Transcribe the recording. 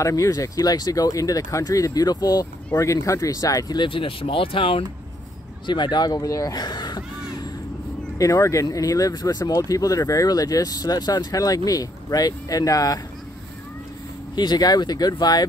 Of music. He likes to go into the country, the beautiful Oregon countryside. He lives in a small town. See my dog over there. In Oregon, and he lives with some old people that are very religious. So that sounds kind of like me, right? And he's a guy with a good vibe.